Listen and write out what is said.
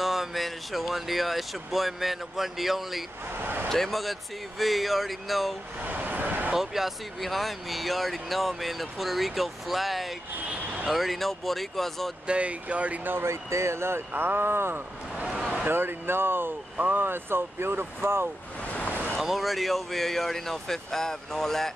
On, man? It's your boy, man, the one, the only J Mugga TV. You already know. Hope y'all see behind me. You already know, man, the Puerto Rico flag. I already know Boricuas all day. You already know right there. Look, you already know. It's so beautiful. I'm already over here. You already know Fifth Ave and all that.